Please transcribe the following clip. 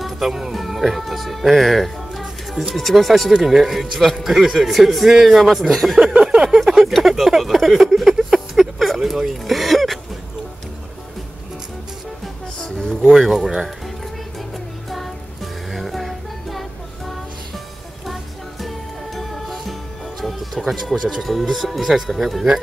畳むのうまかったし。ええ、一番最初の時にね、一番苦しいけど。設営がまずね。逆だったな。やっぱそれがいいんだ。すごいわこれ。ちょっと十勝校舎ちょっとうるさいですかねこれね。